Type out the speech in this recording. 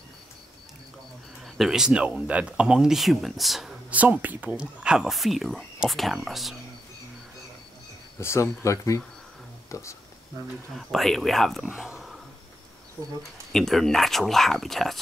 There is known that among the humans, some people have a fear of cameras. And some, like me, doesn't. But here we have them in their natural habitat.